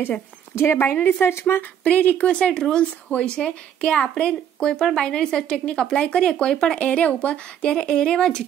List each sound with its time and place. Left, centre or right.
0.6 s speech: left
1.9 s speech: left
2.2 s a woman's voice: centre
7.7 s a woman's voice: centre